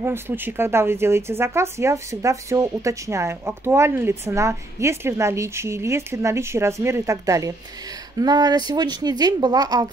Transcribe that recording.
Любом случае, когда вы делаете заказ, я всегда все уточняю. Актуальна ли цена, есть ли в наличии, или есть ли в наличии размер и так далее. На сегодняшний день была акция.